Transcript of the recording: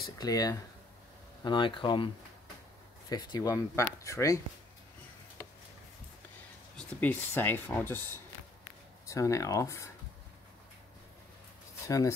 Basically an Aikon 51 battery. Just to be safe, I'll just turn it off. Turn this